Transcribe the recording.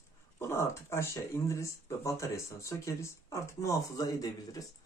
Bunu artık aşağı indiririz ve bataryasını sökeriz. Artık muhafaza edebiliriz.